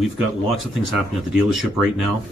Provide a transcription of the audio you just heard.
We've got lots of things happening at the dealership right now.